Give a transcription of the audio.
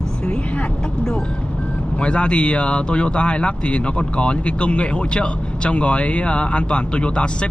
Giới hạn tốc độ. Ngoài ra thì Toyota Hilux thì nó còn có những cái công nghệ hỗ trợ trong gói an toàn Toyota.